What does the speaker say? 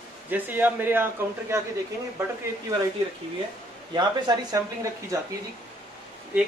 जैसे ये आप मेरे यहाँ काउंटर के आगे देखेंगे, बटर क्रेप की वैरायटी रखी हुई है। यहाँ पे सारी सैम्पलिंग रखी जाती है जी। एक।